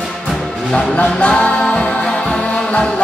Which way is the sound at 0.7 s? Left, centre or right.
Left.